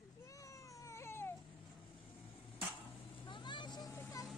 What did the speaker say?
ماما شفت.